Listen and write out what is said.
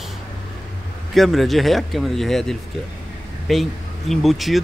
Câmera de ré, a câmera de ré dele fica bem embutida.